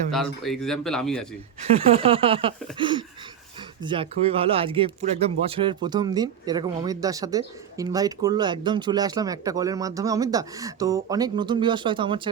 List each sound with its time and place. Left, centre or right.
0.1 s speech: centre
1.7 s speech: centre